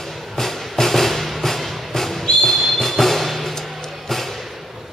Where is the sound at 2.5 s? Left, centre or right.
Centre.